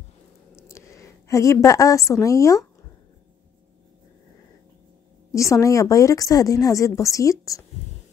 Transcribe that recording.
هجيب بقى صينية، دي صينية بايركس، هدهنها زيت بسيط.